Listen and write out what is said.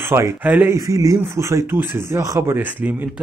هلاقي فيه lymphocytosis. يا خبر يا سليم، انت.